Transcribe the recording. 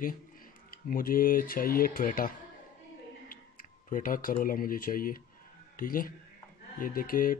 मुझे चाहिए Toyota Corolla मुझे चाहिए, ठीक है। ये देखिए।